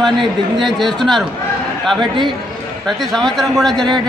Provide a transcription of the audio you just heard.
దిగ్విజయం చేస్తున్నారు. కాబట్టి ప్రతి సంవత్సరం కూడా జరిగే.